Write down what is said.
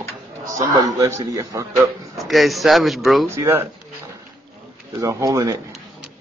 Somebody's life's gonna get fucked up. This guy's savage, bro. See that? There's a hole in it.